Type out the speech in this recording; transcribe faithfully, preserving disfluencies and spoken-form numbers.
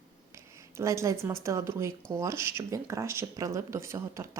Ледь-ледь змастила другий корж, щоб він краще прилип до всього торта.